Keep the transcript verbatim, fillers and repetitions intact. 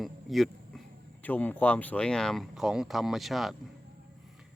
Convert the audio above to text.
หยุด ชมความสวยงามของธรรมชาติ